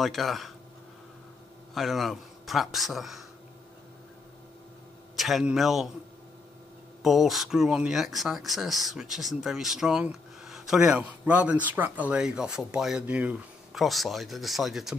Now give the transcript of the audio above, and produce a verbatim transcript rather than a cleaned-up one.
Like a, I don't know, perhaps a ten mil ball screw on the x-axis, which isn't very strong. So anyhow, rather than scrap the lathe off or buy a new cross slide, I decided to